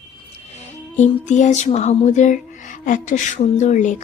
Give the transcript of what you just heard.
ইমতিয়াজ মাহমুদের একটা সুন্দর লেখা।